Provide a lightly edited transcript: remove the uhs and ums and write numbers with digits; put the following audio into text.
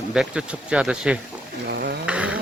맥주 축제 하듯이.